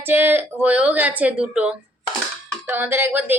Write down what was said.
হয়েও গেছে দুটো, তোমাদের একবার।